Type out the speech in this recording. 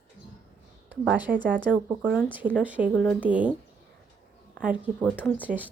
তো বাসায় যা যা উপকরণ ছিল সেগুলো দিয়েই আর কি প্রথম চেষ্টা।